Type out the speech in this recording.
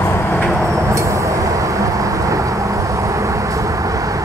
(no speech)